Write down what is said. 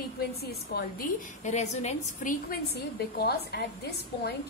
Frequency is called the resonance frequency because at this point